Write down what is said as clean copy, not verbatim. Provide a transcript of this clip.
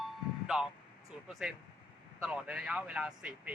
ดอก 0%ตลอดระยะเวลา 4 ปี